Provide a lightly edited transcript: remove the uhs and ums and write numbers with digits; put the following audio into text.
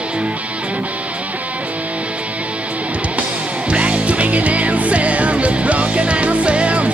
Black to beginning, sand, broken innocence.